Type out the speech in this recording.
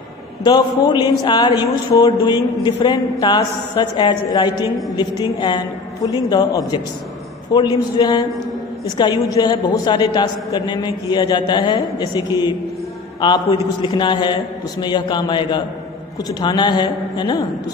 The four limbs are used for doing different task such as writing, lifting and pulling the objects. Four limbs जो हैं इसका use जो है बहुत सारे टास्क करने में किया जाता है, जैसे कि आपको यदि कुछ लिखना है तो उसमें यह काम आएगा, कुछ उठाना है, है ना, तो।